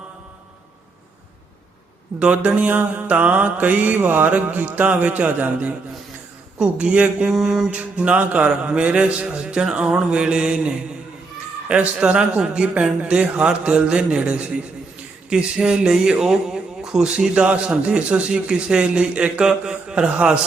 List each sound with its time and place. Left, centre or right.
2.1 s mantra: centre
6.6 s speech: centre
7.3 s speech: centre